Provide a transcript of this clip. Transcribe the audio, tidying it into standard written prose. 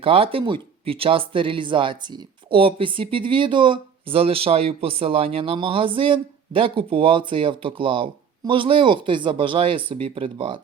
Виникатимуть під час стерилізації. В описі під відео залишаю посилання на магазин, де купував цей автоклав. Можливо, хтось забажає собі придбати.